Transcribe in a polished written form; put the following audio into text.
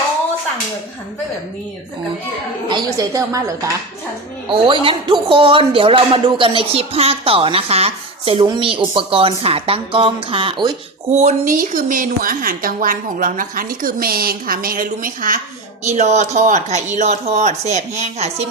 โอ้ต่างเหงือกหันไปแบบนี้ อายุเซเตอร์มากเหรอคะ ฉันมี โอ้ยงั้นทุกคนเดี๋ยวเรามาดูกันในคลิปภาคต่อนะคะเสลุงมีอุปกรณ์ขาตั้งกล้องค่ะอุ้ยคุณนี่คือเมนูอาหารกลางวันของเรานะคะ นี่คือแมงค่ะ แมงอะไรรู้ไหมคะ อีลอทอดค่ะ อีลอทอดแสบแห้งค่ะซิม